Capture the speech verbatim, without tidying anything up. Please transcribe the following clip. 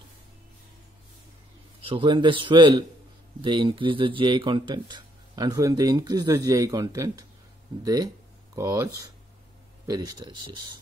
So when they swell, they increase the G I content, and when they increase the G I content, they cause peristalsis.